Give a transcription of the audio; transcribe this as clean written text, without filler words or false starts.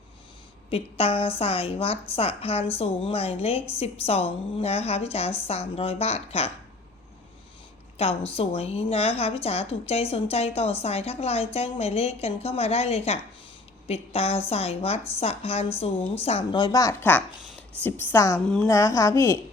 ปิดตาสายวัดสะพานสูงหมายเลข 12 นะคะพี่จ๋า300 บาทค่ะ เก่าสวยนะคะพี่จ๋าถูกใจสนใจต่อสายทักไลน์แจ้งหมายเลขกันเข้ามาได้เลยค่ะ ปิดตาสายวัดสะพานสูง 300 บาทค่ะ 13 นะคะพี่